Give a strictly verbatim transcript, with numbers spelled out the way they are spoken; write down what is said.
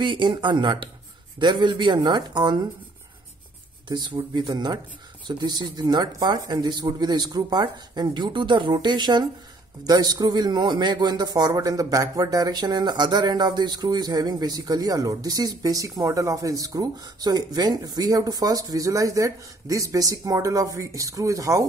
Be in a nut. There will be a nut on, this would be the nut. So this is the nut part and this would be the screw part, and due to the rotation the screw will mo may go in the forward and the backward direction, and the other end of the screw is having basically a load. This is basic model of a screw. So when we have to first visualize that this basic model of screw is how.